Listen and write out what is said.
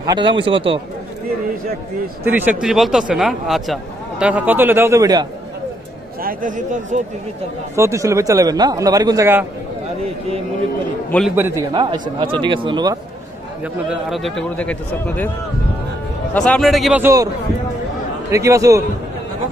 হাটে দাম হয়েছে কত? 30 31 বলতেছে না? আচ্ছা, কত হলে দেওয়া যাবে এটা? 34 হলে বেচা নেবেন না? আপনার বাড়ি কোন জায়গা? মল্লিক বাড়ি থেকে না? আইসেন। আচ্ছা ঠিক আছে, ধন্যবাদ। আপনাদের আরো দু একটা গরু দেখাইতেছে আপনাদের। আচ্ছা, আপনার এটা কি বাছুর? এটা কি বাছুর?